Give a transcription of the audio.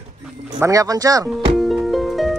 बन गया पंचर।